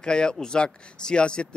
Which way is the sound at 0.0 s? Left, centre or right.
Centre.